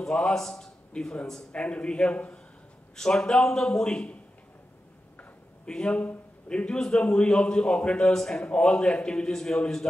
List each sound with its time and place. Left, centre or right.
0.0 s a man's voice: centre
1.5 s a man's voice: left
3.0 s a man's voice: centre
5.7 s a man's voice: centre